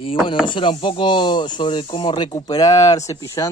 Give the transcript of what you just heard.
Y bueno, eso era un poco sobre cómo recuperar cepillando.